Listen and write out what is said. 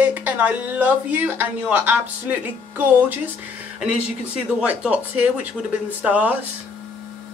And I love you, and you are absolutely gorgeous. And as you can see the white dots here, which would have been the stars.